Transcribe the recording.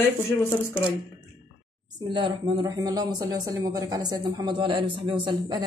Like و share و subscribe. بسم الله الرحمن الرحيم. اللهم صل وسلم وبارك على سيدنا محمد وعلى اله وصحبه وسلم. أهلا.